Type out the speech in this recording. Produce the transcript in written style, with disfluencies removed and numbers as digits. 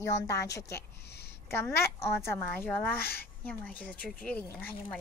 Yondan 出嘅。咁呢，我就買咗啦，因為其實最主要嘅原因係因為。